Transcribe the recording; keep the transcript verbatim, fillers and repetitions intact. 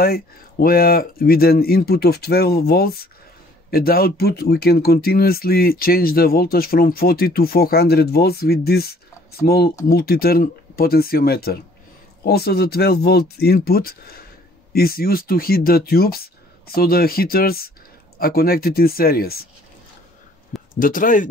Where with an input of twelve volts, at the output we can continuously change the voltage from forty to four hundred volts with this small multiturn potentiometer. Also, the twelve volt input is used to heat the tubes, so the heaters are connected in series. The